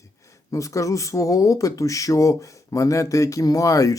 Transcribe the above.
Ну, скажу з свого опиту, що монети, які мають